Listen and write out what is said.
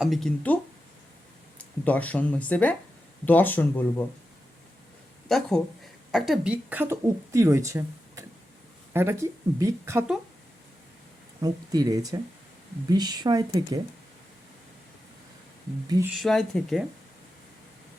আমি কিন্তু দর্শন হিসেবে দর্শন বলবো। দেখো, একটা বিখ্যাত উক্তি রয়েছে, একটা কি বিখ্যাত উক্তি রয়েছে, বিস্ময় থেকে।